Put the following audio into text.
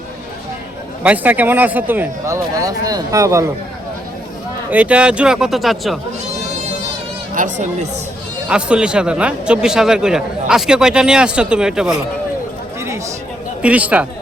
ভাইস্তা, কেমন আছো তুমি? ভালো, ভালো আছেন? হ্যাঁ, ভালো। এইটা জোড়া কত চাচ্ছ? 48। 48,000 না? 24,000 করে। আজকে কয়টা নিয়ে আসছো তুমি, এটা বলো। 30। 30টা।